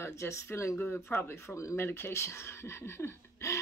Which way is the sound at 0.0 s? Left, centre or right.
Left.